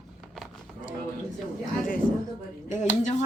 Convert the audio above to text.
그러면은 그래서 내가 인정.